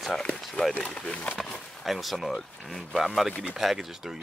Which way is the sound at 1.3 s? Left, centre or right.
Centre.